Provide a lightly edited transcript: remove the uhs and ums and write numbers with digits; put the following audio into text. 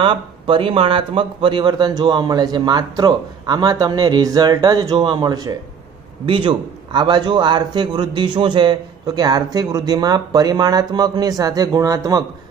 પરિમાણાત્મક પરિવર્તન જોવા મળે છે. માત્ર આમાં તમને રિઝલ્ટ જ જોવા મળશે. બીજું, આ બાજુ આર્થિક વૃદ્ધિ શું છે? તો કે આર્થિક વૃદ્ધિમાં પરિમાણાત્મકની સાથે ગુણાત્મક.